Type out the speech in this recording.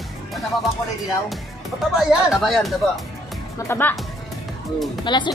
Mataba ba kulay dilaw? Mataba yan. Taba yan, taba. Mataba. Malasog.